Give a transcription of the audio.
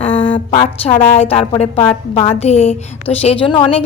পাট ছাড়ায়, তারপরে পাট বাঁধে, তো সেই জন্য অনেক।